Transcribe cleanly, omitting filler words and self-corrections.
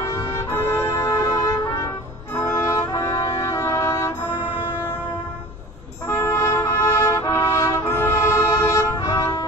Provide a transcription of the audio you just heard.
(no speech)